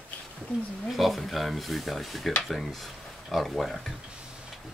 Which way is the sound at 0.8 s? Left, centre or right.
Centre.